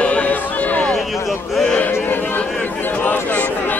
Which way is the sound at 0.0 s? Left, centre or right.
Centre.